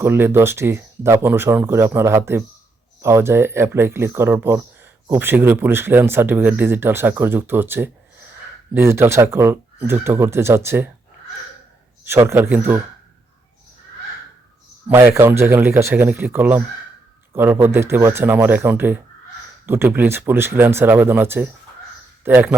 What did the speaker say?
করলে 10টি ধাপ অনুসরণ করে আপনার হাতে পাওয়া যায়। অ্যাপ্লাই ক্লিক করার পর খুব শীঘ্রই police clearance certificate digital স্বাক্ষর যুক্ত হচ্ছে। ডিজিটাল স্বাক্ষর যুক্ত করতে চাচ্ছে সরকার, কিন্তু my account যেখানে লেখা সেখানে ক্লিক করলাম। করার পর দেখতে পাচ্ছেন আমার অ্যাকাউন্টে দুটি পুলিশ ক্লিয়ারেন্সের আবেদন আছে। তো এক।